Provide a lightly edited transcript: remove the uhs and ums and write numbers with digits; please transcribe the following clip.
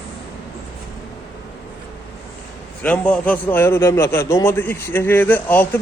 Fren balatasının ayarı önemli arkadaşlar. Normalde ilk şeyde 6.